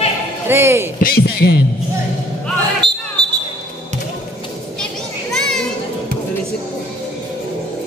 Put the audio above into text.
3. 3 seconds.